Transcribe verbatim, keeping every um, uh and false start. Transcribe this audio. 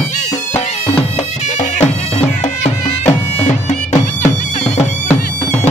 (no speech)